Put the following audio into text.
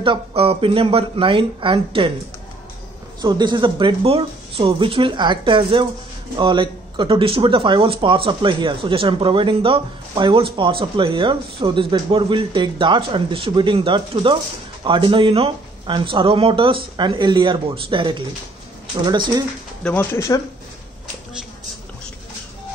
Up pin number 9 and 10. So this is a breadboard, so which will act as a to distribute the 5 volts power supply here. So just I'm providing the 5 volts power supply here. So this breadboard will take that and distributing that to the Arduino Uno and servo motors and LDR boards directly. So let us see demonstration.